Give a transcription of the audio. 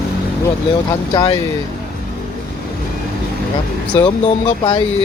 รวดเร็วทันใจ นะครับเสริมนมเข้าไป